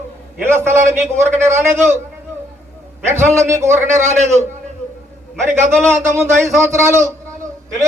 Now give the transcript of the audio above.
ఇళ్ల స్థలాలు మీకు ఊరకనే రాలేదు, పెన్షన్లు మీకు ఊరకనే రాలేదు. మరి గతంలో అంతకుముందు 5 సంవత్సరాలు.